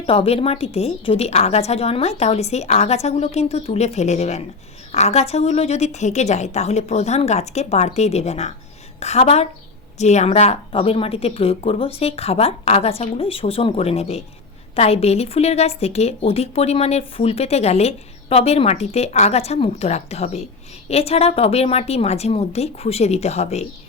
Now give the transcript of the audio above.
টবের মাটিতে যদি আগাছা জন্মায় তাহলে সেই আগাছাগুলো কিন্তু তুলে ফেলে দেবেন। আগাছাগুলো যদি থেকে যায় তাহলে প্রধান গাছকে বাড়তেই দেবে না। খাবার যে আমরা টবের মাটিতে প্রয়োগ করব সেই খাবার আগাছাগুলোই শোষণ করে নেবে। তাই বেলি ফুলের গাছ থেকে অধিক পরিমাণের ফুল পেতে গেলে টবের মাটিতে আগাছা মুক্ত রাখতে হবে। এছাড়াও টবের মাটি মাঝে মধ্যেই খুশে দিতে হবে।